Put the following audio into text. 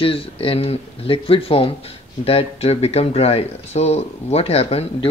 Is in liquid form that become dry. So what happened?